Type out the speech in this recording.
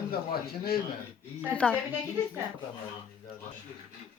De makineyle. Sen evine gidersen. Adamlarım.